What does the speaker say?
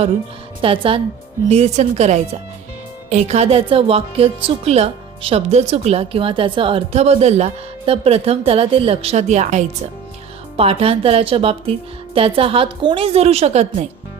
त्याचा निरसन करायचा. एखाद्याचं वाक्य चुकलं, शब्द चुकला किंवा त्याचा अर्थ बदलला तर प्रथम त्याला ते लक्षात यायचं. पाठांतराच्या बाबतीत त्याचा हात कोणीच धरू शकत नाही.